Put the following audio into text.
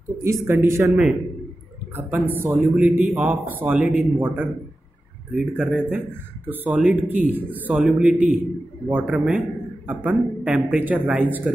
तो इस कंडीशन में अपन solubility of solid in water read कर रहे थे। तो सॉलिड की सॉल्युबिलिटी वाटर में अपन टेम्परेचर राइज।